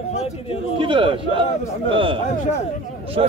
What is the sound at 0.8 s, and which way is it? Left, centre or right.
A man's voice, centre.